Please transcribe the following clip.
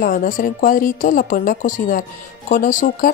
La van a hacer en cuadritos, la ponen a cocinar con azúcar.